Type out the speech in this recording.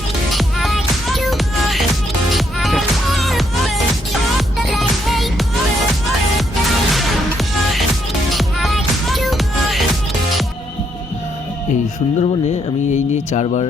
এই সুন্দরবনে আমি এই নিয়ে চারবার।